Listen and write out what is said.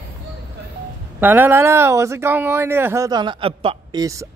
来了来了，我是高公列合长的112。